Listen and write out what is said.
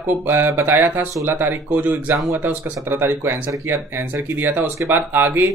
आपको बताया था 16 तारीख को जो एग्जाम हुआ था उसका 17 तारीख को आंसर की दिया था। उसके बाद आगे।